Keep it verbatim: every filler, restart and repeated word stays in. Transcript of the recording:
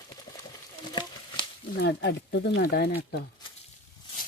ന- അടുത്തത് നടാനാട്ടോ.